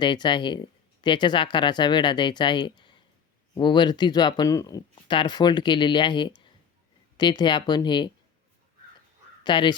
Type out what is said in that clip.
द्यायचा आहे, त्याच्याच आकाराचा वेढा द्यायचा आहे व वरती जो आपण तार फोल्ड केलेली आहे तेथे आपण हे तारेचे.